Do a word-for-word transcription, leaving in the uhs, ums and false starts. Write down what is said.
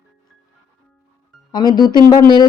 আমি দু তিনবার নেড়ে।